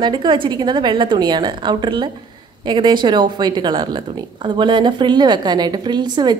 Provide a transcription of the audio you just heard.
നടുക്ക് വെച്ചിരിക്കുന്നത് വെള്ള തുണിയാണ്. ഔട്ടറിൽ ഏകദേശം ഒരു ഓഫ് വൈറ്റ് കളറിലെ തുണി. അതുപോലെ തന്നെ ഫ്രില്ല് വെക്കാനായിട്ട് ഫ്രിൽസ്.